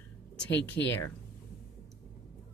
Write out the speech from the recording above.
Take care.